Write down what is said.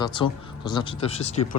Za co? To znaczy te wszystkie